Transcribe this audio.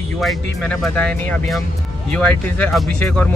UIT मैंने बताया नहीं, अभी हम UIT से अभिषेक और।